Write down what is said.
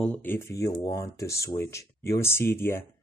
If you want to switch your Cydia.